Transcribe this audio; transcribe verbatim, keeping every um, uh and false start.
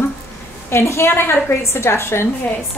And Hannah had a great suggestion. Okay, so.